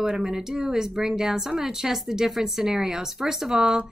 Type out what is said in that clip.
What I'm going to do is bring down, so I'm going to test the different scenarios. First of all,